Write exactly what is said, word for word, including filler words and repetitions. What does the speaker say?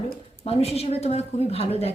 মানুষ হিসেবে তোমায় খুবই ভালো দেখায়।